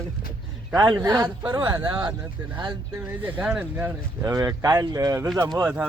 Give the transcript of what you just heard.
કાલ આજ ફરવા જવાનું હતું ને આજ તમે જે ગાણે ને ગાણે. હવે કાલ રજા મોજ.